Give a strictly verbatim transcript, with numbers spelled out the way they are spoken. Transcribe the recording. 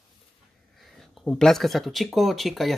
Complazcas a tu chico o chica, ya.